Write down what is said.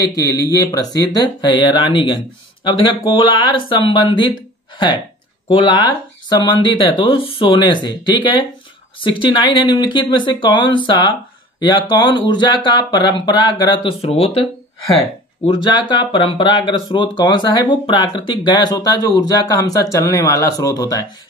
के लिए प्रसिद्ध है, यह रानीगंज। अब देखिए कोलार संबंधित है, कोलार संबंधित है तो सोने से, ठीक है। 69 है, निम्नलिखित में से कौन सा या कौन ऊर्जा का परंपरागत स्रोत है? ऊर्जा का परंपरागत स्रोत कौन सा है? वो प्राकृतिक गैस होता है जो ऊर्जा का हमेशा चलने वाला स्रोत होता है।